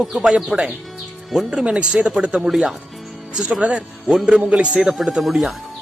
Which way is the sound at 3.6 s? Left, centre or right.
Right.